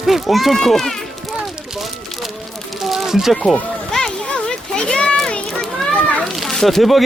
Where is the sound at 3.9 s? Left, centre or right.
Centre.